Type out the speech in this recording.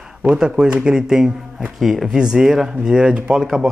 Outra coisa que ele tem aqui, viseira de